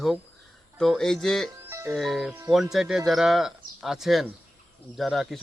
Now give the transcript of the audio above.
হোক, তো এই যে পঞ্চায়েতে যারা আছেন, যারা কিছু